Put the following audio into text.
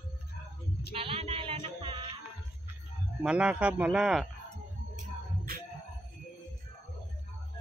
มาล่าได้แล้วนะคะ มาล่าครับมาล่า